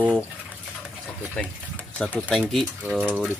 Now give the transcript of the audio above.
Satu tank. Satu tangki di.